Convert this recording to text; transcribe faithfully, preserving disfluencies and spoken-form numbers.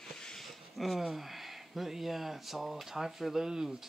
Uh, but yeah, it's all time for those.